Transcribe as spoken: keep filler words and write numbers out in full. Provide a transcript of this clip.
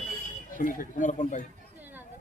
सुनील शेट्टी. तुम्हाला कोण पाहिजे?